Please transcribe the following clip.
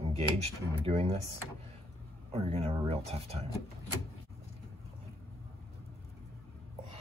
Engaged when you're doing this, or you're gonna have a real tough time.